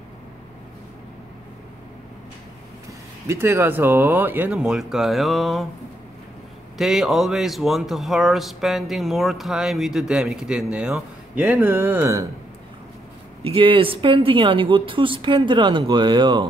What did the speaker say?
밑에 가서 얘는 뭘까요? They always want her spending more time with them 이렇게 됐네요. 얘는 이게 spending이 아니고 to spend라는 거예요.